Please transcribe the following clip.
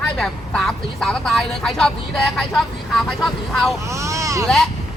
ให้แบบ3สี3สไตล์เลย ใครชอบสีแดง ใครชอบสีขาว ใครชอบสีเทา และ